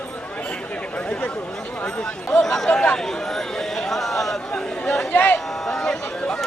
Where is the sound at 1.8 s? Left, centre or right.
Centre.